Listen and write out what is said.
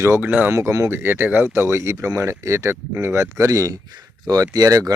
રોગના અમુક અમુક એટેક આવતા હોય એ પ્રમાણે એટેકની વાત કરીએ તો અત્યારે.